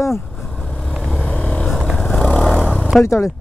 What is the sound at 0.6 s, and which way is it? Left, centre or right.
Vehicle, centre.